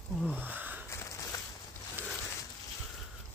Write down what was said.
Oh.